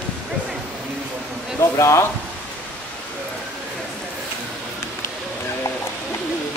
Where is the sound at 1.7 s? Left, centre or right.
Left.